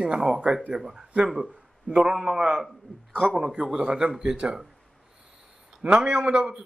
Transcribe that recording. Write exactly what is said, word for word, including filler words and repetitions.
真我の和解って言えば、全部泥沼が過去の記憶だから全部消えちゃう。南無阿弥陀仏。